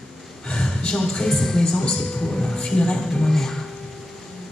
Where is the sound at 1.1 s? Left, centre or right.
Centre.